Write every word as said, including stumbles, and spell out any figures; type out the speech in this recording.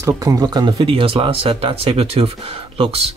Looking look on the videos last set, that Sabertooth looks.